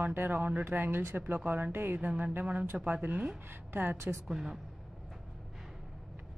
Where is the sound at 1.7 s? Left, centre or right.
Right.